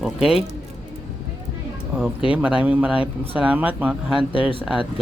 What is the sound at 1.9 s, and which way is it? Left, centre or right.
Speech, centre.